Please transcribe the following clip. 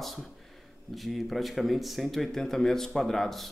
De praticamente 180 metros quadrados.